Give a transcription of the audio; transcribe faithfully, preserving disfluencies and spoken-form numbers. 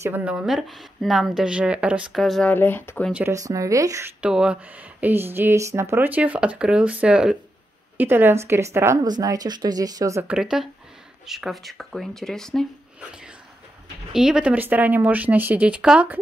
В номер. Нам даже рассказали такую интересную вещь, что здесь напротив открылся итальянский ресторан. Вы знаете, что здесь все закрыто. Шкафчик какой интересный. И в этом ресторане можно сидеть как